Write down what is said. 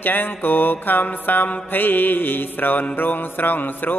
ចាំងគូខំសំភីស្រនរងស្រងស្រួ។